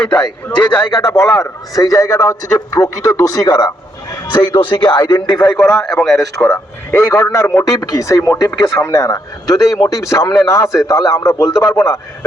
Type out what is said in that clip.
তাই যে জায়গাটা বলার সেই জায়গাটা হচ্ছে যে প্রকৃত দোষী কারা, সেই দোষীকে আইডেন্টিফাই করা এবং অ্যারেস্ট করা। এই ঘটনার মোটিভ কি, সেই মোটিভকে সামনে আনা। যদি এই মোটিভ সামনে না আসে তাহলে আমরা বলতে পারবো না।